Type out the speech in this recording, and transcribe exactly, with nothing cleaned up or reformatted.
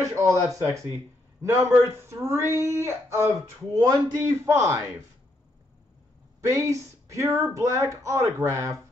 Oh, that's sexy. Number three of twenty-five. Base pure black autograph.